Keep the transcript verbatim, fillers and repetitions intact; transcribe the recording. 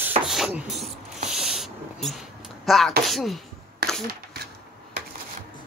Ha.